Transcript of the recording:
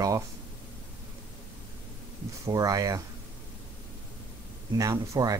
Off before I